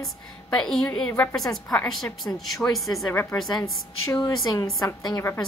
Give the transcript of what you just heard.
But it represents partnerships and choices. It represents choosing something. It represents